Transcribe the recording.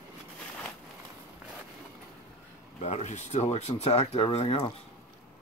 Battery still looks intact, everything else.